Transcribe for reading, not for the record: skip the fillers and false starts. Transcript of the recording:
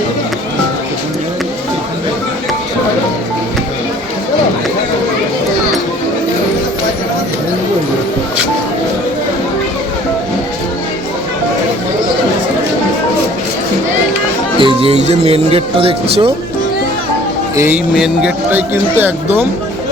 এই যে মেন গেটটা দেখছো, এই মেন গেটটাই কিন্তু একদম।